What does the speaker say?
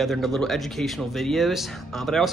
Into little educational videos, but I also